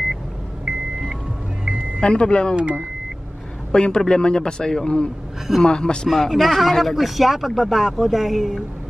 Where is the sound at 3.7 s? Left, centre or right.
Left.